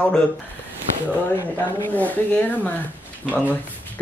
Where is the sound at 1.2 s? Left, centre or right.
Left.